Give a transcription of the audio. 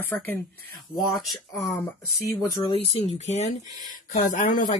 Frickin' watch, see what's releasing, you can, because I don't know if I